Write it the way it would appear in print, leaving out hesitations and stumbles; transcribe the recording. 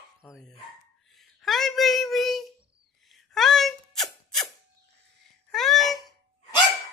Oh, yeah. Hi, baby. Hi. Hi.